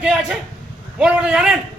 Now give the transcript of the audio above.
কে আছে? মনে মনে জানেন?